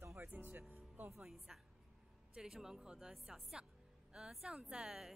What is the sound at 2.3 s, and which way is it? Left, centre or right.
A woman's voice, centre.